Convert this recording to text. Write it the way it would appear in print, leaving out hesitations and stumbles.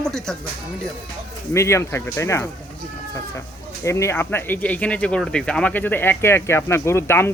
মোটামুটি থাকবে, medium. Medium থাকবে, তাই না? আচ্ছা আচ্ছা। এমনি আপনার এই যে এইখানে যে গরুটা দেখছি, আমাকে যদি একে একে আপনার গরুর দাম।